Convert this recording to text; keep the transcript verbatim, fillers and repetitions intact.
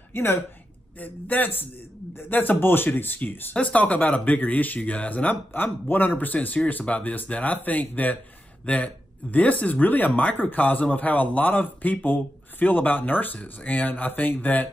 You know, that's, that's a bullshit excuse. Let's talk about a bigger issue, guys. And I'm, I'm one hundred percent serious about this, that I think that, that this is really a microcosm of how a lot of people feel about nurses. And I think that